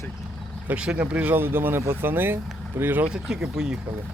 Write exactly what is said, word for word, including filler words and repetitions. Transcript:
Так, сьогодні приїжджали до мене пацани, приїжджали, це тільки поїхали.